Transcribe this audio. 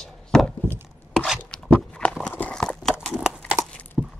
So.